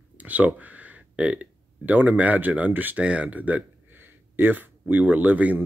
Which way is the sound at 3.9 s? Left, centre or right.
Right.